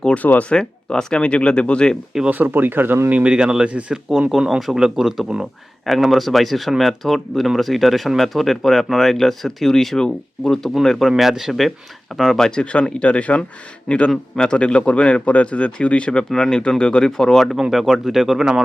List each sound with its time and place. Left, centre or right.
0.2 s speech: left
0.5 s speech: centre
2.3 s speech: right
3.1 s speech: right
3.3 s speech: centre
4.3 s speech: centre
11.2 s speech: centre
12.4 s speech: centre